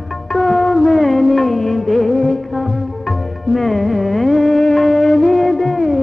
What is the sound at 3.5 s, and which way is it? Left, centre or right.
Music, centre.